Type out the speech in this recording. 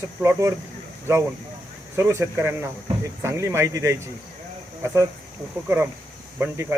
प्लॉटवर जाऊन सर्व शेतकऱ्यांना एक चांगली माहिती द्यायची असाच उपक्रम बंटी काळे.